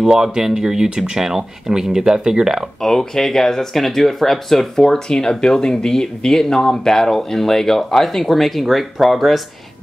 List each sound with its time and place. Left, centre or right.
0.0 s speech: centre
2.8 s speech: centre